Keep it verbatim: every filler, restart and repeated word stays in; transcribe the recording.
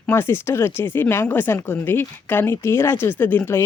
మా సిస్టర్ వచ్చేసి మ్యాంగోస్ అనుకుంది, కానీ తీరా చూస్తే దీంట్లో.